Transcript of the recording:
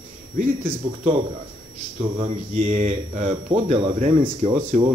Vidite, zbog toga što vam je podela vremenske ose u ovom